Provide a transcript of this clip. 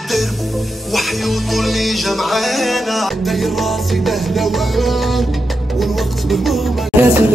درب وحيوطو اللي جمعانا. داير راسي بهلوان والوقت مهمومة.